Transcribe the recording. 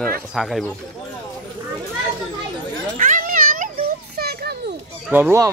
চা খাইব। আমি দুধ চা খাবো। রুয়া।